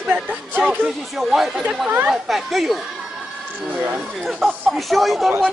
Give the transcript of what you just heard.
About that, Jacob. Oh, this is your wife. I don't want your wife back, do you? You sure you don't want